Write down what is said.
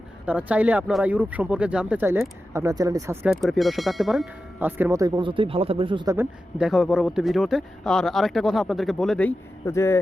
তারা চাইলে আপনারা ইউরোপ সম্পর্কে জানতে চাইলে আপনার চ্যানেলটি সাবস্ক্রাইব করে প্রিয় দর্শক রাখতে পারেন। আজকের মতো এই পর্যন্তই, ভালো থাকবেন, সুস্থ থাকবেন, দেখা হবে পরবর্তী ভিডিওতে। আর আরেকটা কথা আপনাদেরকে বলে দেই যে।